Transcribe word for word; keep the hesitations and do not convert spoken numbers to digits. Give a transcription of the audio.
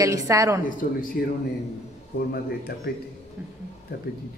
Realizaron. Esto lo hicieron en forma de tapete, tapetito.